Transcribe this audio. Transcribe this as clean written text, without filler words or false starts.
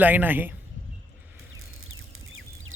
Line आहे.